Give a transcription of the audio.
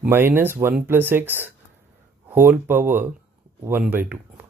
Minus 1 plus x whole power 1 by 2.